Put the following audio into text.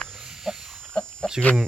지금.